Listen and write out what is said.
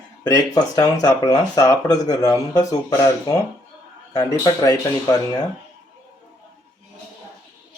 பிரேக்ஃபாஸ்ட்டாகவும் சாப்பிட்லாம். சாப்பிட்றதுக்கு ரொம்ப சூப்பராக இருக்கும். கண்டிப்பாக ட்ரை பண்ணி பாருங்கள்.